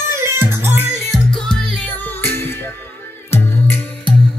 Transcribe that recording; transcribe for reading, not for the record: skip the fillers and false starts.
Олин, Колин.